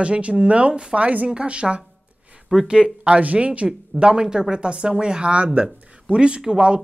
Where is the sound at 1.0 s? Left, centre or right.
Right.